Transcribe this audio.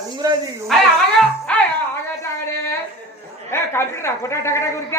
ఉంగురాది. అరే ఆగా, ఆగా, ఆగడే. ఏ కంప్యూటర్ కొట్ట టక టక.